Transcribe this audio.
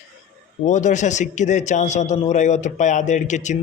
ಹೋದ ವರ್ಷ ಸಿಕ್ಕಿದೆ ಚಾನ್ಸ್ ಅಂತ 150 ರೂಪಾಯಿ ಆದ ಅಡಿಕೆ ಚಿನ್ನ.